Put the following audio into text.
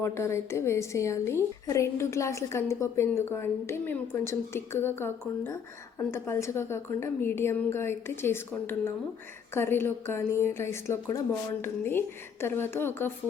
Water అయితే వేసేయాలి. 2 గ్లాసుల కందిపప్పు ఎందుకు అంటే మేము కొంచెం థిక్గా కాకుండా అంత పలచగా కాకుండా మీడియంగా అయితే చేసుకుంటున్నాము. కర్రీలో కానీ రైస్లో కూడా బాగుంటుంది. తర్వాత ఒక